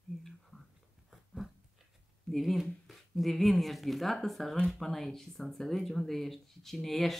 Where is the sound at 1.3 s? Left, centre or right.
Centre.